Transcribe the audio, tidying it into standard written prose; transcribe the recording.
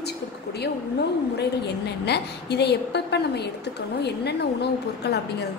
கொடுக்கக்கூடிய உணவு முறைகள் என்னென்ன, இதை எப்பப்போ நம்ம எடுத்துக்கணும், என்னென்ன உணவுப் பொருட்கள் அப்படிங்கிறது.